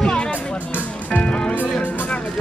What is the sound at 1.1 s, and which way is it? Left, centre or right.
Music, left.